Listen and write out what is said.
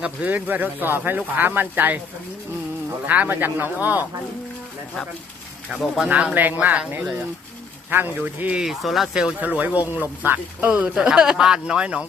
กับพื้นเพื่อทดสอบให้ลูกค้ามั่นใจ ลูกค้ามาจากหนองอ้อ ครับ ครับน้ำแรงมากนี่ ช่างอยู่ที่โซลาร์เซลล์ฉลวยวงลมสัก เออ นะครับบ้านน้อยหนอง